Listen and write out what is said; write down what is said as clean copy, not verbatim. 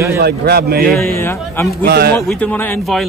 Like, grab me. Yeah. And we didn't want to end violence.